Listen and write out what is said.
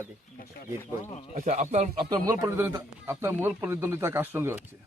জিতবই। আচ্ছা, আপনার মূল প্রতিদ্বন্দ্বিতা কার সঙ্গে হচ্ছে?